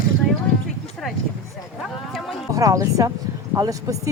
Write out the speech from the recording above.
На ялинці якісь речі висять, так? Гралися, але ж постійно.